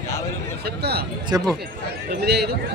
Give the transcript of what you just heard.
చెప్తా. చెప్పు. 95.